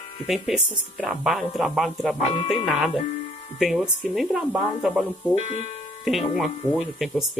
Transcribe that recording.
Que tem pessoas que trabalham, trabalham, trabalham, não tem nada. E tem outros que nem trabalham, trabalham um pouco e tem alguma coisa, tem.